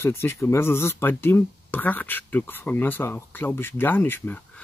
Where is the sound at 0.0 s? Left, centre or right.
Centre.